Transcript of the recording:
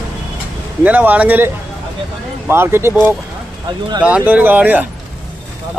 ഇങ്ങനെ വേണമെങ്കിൽ മാർക്കറ്റിൽ പോകും, കാണേണ്ടവർ കാണുക.